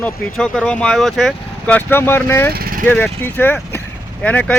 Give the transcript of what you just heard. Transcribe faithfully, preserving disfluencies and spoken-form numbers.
પીછો કરવામાં આવ્યો છે. કસ્ટમરને, જે વ્યક્તિ છે એને કઈ